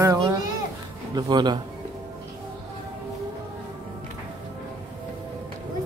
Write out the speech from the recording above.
Ouais. Le voilà.